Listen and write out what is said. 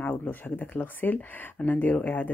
نعاودلوش هكذاك الغسيل، أنا نديرو اعاده.